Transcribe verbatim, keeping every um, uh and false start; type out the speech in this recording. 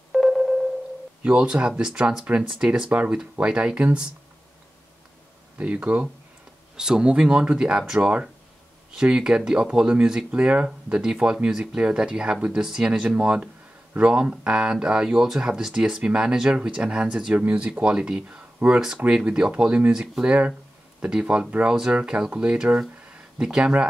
You also have this transparent status bar with white icons. There you go. So moving on to the app drawer, here you get the Apollo Music Player, the default music player that you have with the CyanogenMod ROM, and uh, you also have this D S P Manager, which enhances your music quality. Works great with the Apollo Music Player, the default browser, calculator, the camera.